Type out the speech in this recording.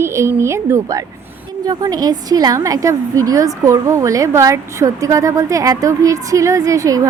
এই নিয়ে দুবার। যখন এসছিলাম একটা ভিডিওস করব বলে, বাট সত্যি কথা বলতে এত ভিড় ছিল যে সেইভাবে।